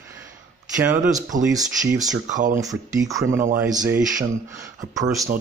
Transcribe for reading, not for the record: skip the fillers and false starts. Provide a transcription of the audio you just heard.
Canada's police chiefs are calling for decriminalization of personal